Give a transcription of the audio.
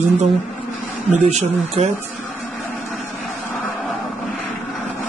Não estão me deixando inquieto.